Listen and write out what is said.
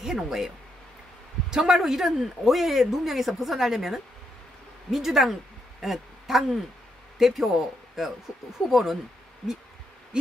해놓은 거예요. 정말로 이런 오해의 누명에서 벗어나려면 민주당 당 대표 후보는.